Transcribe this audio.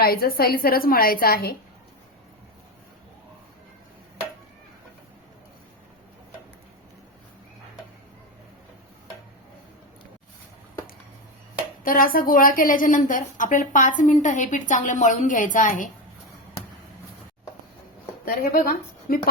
मळायचं, सैलसरच मळायचं आहे. तर असा गोळा केल्याच्या नंतर आपल्याला 5 मिनिटं हे पीठ चांगलं मळून घ्यायचं आहे. तर हे बघा, मी